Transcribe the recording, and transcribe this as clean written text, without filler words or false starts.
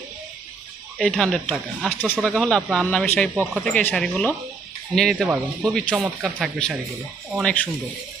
800 টাকা, 800 টাকা হলে আপনার আন্নামি শাড়ির পক্ষ থেকে এই শাড়িগুলো নিয়ে নিতে পারবেন। খুবই চমৎকার থাকবে শাড়িগুলো, অনেক সুন্দর।